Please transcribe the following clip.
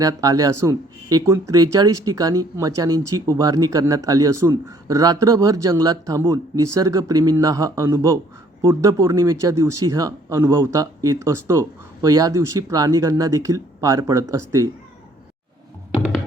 आले असून एकूण 43 ठिकाणी मचाणींची उभारणी करण्यात आली असून रात्रभर जंगलात थांबून निसर्गप्रेमींना हा अनुभव बुद्ध पौर्णिमेच्या दिवशी हा अनुभवता येत असतो व या दिवशी प्राणीगणना देखील पार पडत असते.